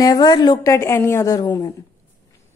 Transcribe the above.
Never looked at any other woman.